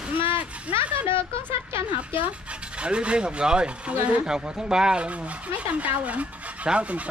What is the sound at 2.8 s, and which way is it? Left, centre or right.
Speech, right.